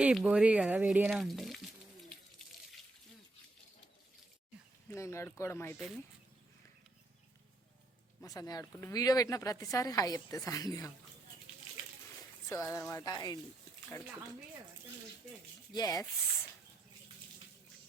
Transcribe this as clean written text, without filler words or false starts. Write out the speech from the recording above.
ఈ బోరీ కదా, వేడిగానే ఉంటాయి. నేను కడుక్కోవడం అయిపోయింది. మా సంధ్య కడుక్కుంటే వీడియో పెట్టిన ప్రతిసారి హాయ్ చెప్తే సంధ్య. సో అదనమాట. అండ్ కడుక్కుంటా. ఎస్.